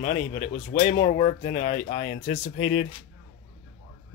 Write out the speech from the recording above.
Money, but it was way more work than I anticipated.